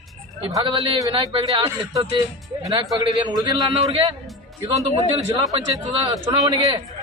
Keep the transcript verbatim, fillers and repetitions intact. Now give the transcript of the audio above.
ಈ ಭಾಗದಲ್ಲಿ ವಿನಾಯಕ್ ಬಗಡಿ ಆಟ ನಿಂತತಿ, ವಿನಾಯಕ್ ಬಗಡಿ ಏನು ಉಳಿದಿಲ್ಲ ಅನ್ನೋರಿಗೆ ಇದೊಂದು ಮುಂದಿನ ಜಿಲ್ಲಾ ಪಂಚಾಯತ್ ಚುನಾವಣೆಗೆ.